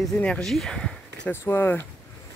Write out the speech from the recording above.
Énergies, que ce soit.